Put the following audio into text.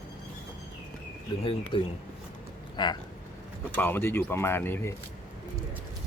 ดึงให้ตึงๆ อ่ะ กระเป๋ามันจะอยู่ประมาณนี้พี่